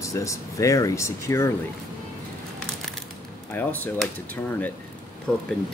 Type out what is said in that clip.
This very securely. I also like to turn it perpendicular.